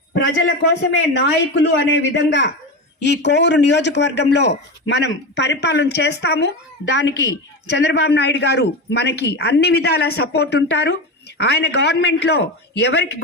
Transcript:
ప్రజల కోసమే నాయకులు అనే విధంగా ఈ కోవూరు నియోజకవర్గంలో మనం పరిపాలన చేస్తాము. దానికి చంద్రబాబు నాయుడు గారు మనకి అన్ని విధాల సపోర్ట్ ఉంటారు. ఆయన గవర్నమెంట్లో ఎవరికి.